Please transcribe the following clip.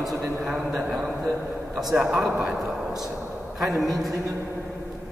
Also den Herrn der Ernte, dass er Arbeiter aussende, keine Mietlinge.